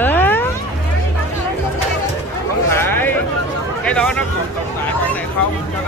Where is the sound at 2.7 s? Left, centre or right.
Centre.